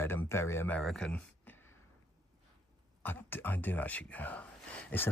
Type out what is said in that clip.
And very American. I do actually. It's a